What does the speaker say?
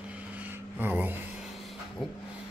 Oh well. Oh.